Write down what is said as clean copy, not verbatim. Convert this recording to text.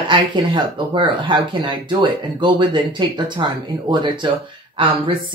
I can help the world. How can I do it? And go within, take the time in order to receive.